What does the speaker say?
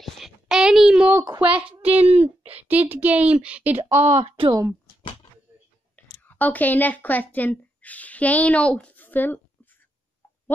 Any more questions? This game is awesome. Okay, next question. Shane O'Phil.